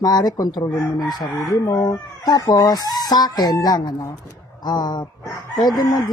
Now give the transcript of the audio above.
Maaari kontrolin mo na yung sarili mo. Tapos, sa akin lang, ano, pwede mo.